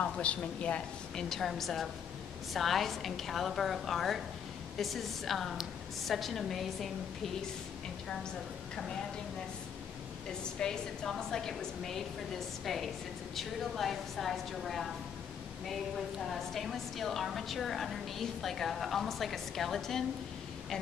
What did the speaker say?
Accomplishment yet in terms of size and caliber of art. This is such an amazing piece in terms of commanding this space. It's almost like it was made for this space. It's a true-to-life size giraffe made with a stainless steel armature underneath, almost like a skeleton. And